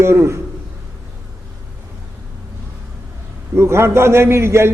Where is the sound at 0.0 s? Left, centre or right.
Right.